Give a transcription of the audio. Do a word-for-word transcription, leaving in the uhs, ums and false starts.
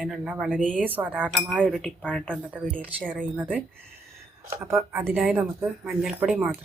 അതിനുള്ള വളരെ സാധാരണമായൊരു ടിപ്പാണ് കേട്ടോ ഇന്നത്തെ വീഡിയോയിൽ ഷെയർ ചെയ്യുന്നത്. അപ്പോൾ അതിനായി നമുക്ക് മഞ്ഞൾപ്പൊടി മാത്രം.